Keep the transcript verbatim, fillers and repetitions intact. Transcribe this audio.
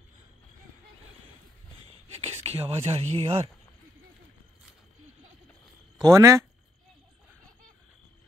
ये किसकी आवाज आ रही है यार? कौन है?